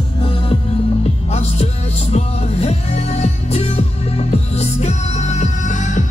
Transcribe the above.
I stretch my hand to the sky.